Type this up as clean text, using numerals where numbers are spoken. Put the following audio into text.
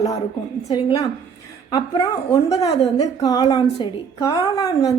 நல்லாயிருக்கும். சரிங்களா? அப்புறம் ஒன்பதாவது வந்து காளான் செடி. காளான் வந்து